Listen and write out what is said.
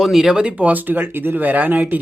നിരവധി പോസ്റ്റുകൾ ഇതിൽ വരാനായിട്ട്.